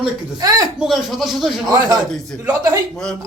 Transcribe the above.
লিখে দিছে। মুখে শত শত হয় হয়। দিয়েছে। তুই লতা হই।